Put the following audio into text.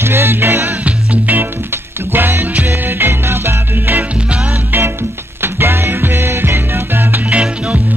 Dreadlocks. Going dread in a Babylon, man. Going red in a Babylon. No.